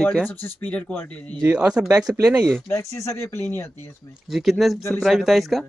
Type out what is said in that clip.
Quality सबसे superior quality है जी। और सर बैक से प्लेन है ये? बैक से सर ये प्लेन ही आती है इसमें। जी कितने सर प्राइस बताया इसका?